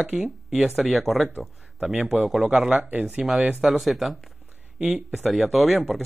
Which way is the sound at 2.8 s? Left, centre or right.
Right.